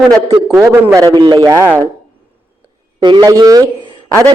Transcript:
உனக்கு கோபம் வரவில்லையா? பிள்ளையே,